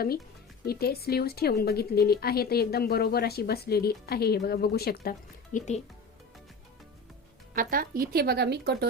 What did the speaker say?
मी इथे स्लीव्ज ठेवून बघितलेली आहे, तर एकदम बरोबर अशी बसलेली आहे. हे बघा, बघू शकता इथे. आता इथे बघा, मी कटोरी.